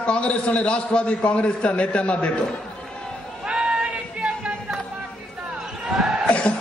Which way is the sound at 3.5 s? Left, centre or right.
Right.